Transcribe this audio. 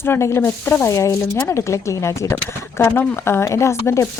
ഉണ്ടെങ്കിലും എത്ര വയ്യായാലും ഞാൻ അടുക്കള ക്ലീൻ ആക്കിയിടും. കാരണം എന്റെ ഹസ്ബൻഡ്.